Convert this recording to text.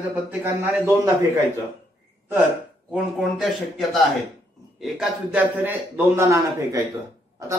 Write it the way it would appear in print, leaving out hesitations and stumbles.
प्रत्येकाने नाणे दोनदा फेकायचं, तर कोणकोणत्या शक्यता आहेत? एकाच विद्यार्थ्याने दोनदा नाणं फेकायचं. आता.